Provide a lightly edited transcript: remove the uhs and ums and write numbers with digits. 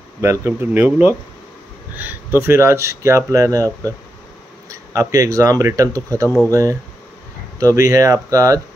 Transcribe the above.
Welcome to new blog. तो फिर आज क्या प्लान है आपका? आपके एग्ज़ाम रिटर्न तो ख़त्म हो गए हैं, तो अभी है आपका आज।